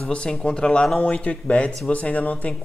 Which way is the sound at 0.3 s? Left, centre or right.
Centre.